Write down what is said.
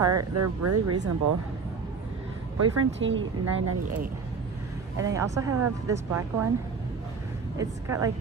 They're really reasonable. Boyfriend tee, $9.98. And they also have this black one. It's got like